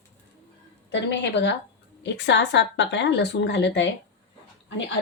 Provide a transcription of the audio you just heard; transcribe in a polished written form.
तर मी हे बघा एक 6-7 पाकळ्या लसूण घालत आहे आणि.